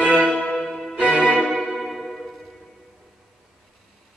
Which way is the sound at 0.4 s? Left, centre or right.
Centre.